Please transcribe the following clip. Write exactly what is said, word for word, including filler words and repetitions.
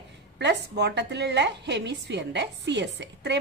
Plus ബോട്ടത്തിലുള്ള ഹെമിസ്ഫിയറിന്റെ C S A. ഇത്രയും.